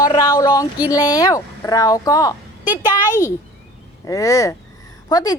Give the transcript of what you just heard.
เราลองกินแล้ว เราก็ติดใจ เออ พอติด